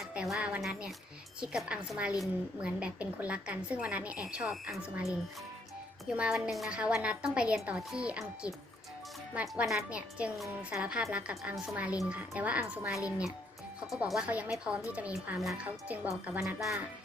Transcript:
แต่ว่าวนัทเนี่ยคิดกับอังสุมารินเหมือนแบบเป็นคนรักกัน ซึ่งวนัทเนี่ยแอบชอบอังสุมาริน อยู่มาวันหนึ่งนะคะวนัทต้องไปเรียนต่อที่อังกฤษ วนัทเนี่ยจึงสารภาพรักกับอังสุมารินค่ะ แต่ว่าอังสุมารินเนี่ยเขาก็บอกว่าเขายังไม่พร้อมที่จะมีความรักเขาจึงบอกกับวนัทว่า